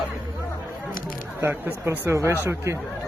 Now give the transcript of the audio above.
Так, хтось просив вишивки.